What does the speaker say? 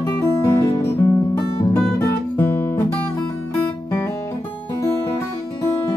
(no speech)